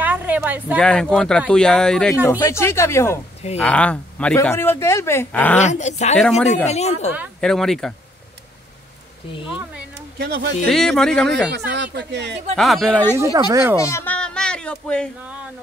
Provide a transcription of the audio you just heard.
Ya es en contra tuya, directo. Y no fue chica, viejo. Sí. Ah, marica. Fue igual que él, ve. Ah, ¿era marica? ¿Era un marica? Sí. Más o menos. ¿Qué no fue? Sí, marica, marica. Ah, pero ahí sí está feo. Se llamaba Mario, pues. No.